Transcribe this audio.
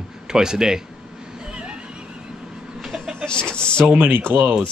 Twice a day. So many clothes.